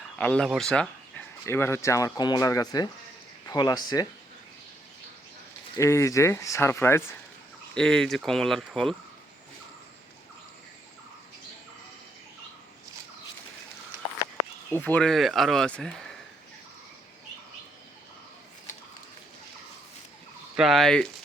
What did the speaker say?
আল্লাহ ভরসা। এবার হচ্ছে আমার কমলার গাছে ফল আসছে। এই যে সারপ্রাইজ, এই যে কমলার ফল। উপরে আরও আছে। প্রায়।